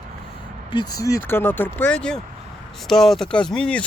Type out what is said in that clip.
Підсвітка на торпеді стала така, змінюється.